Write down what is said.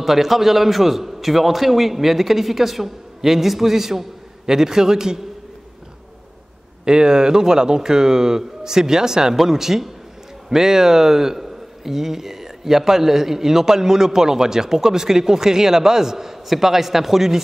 Tariqa va dire la même chose. Tu veux rentrer? Oui, mais il y a des qualifications, il y a une disposition, il y a des prérequis. Et donc voilà, donc c'est bien, c'est un bon outil, mais ils n'ont pas le monopole, on va dire. Pourquoi? Parce que les confréries à la base, c'est pareil, c'est un produit de